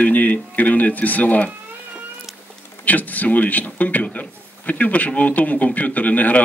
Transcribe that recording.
Керівниці села, чисто символічно, комп'ютер. Хотів би, щоб у тому комп'ютері не грав.